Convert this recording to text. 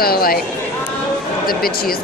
Like the bitchiest.